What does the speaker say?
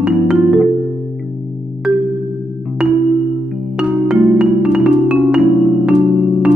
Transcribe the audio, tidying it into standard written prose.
(no speech)